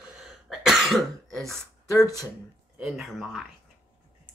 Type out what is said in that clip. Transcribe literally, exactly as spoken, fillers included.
Is certain in her mind.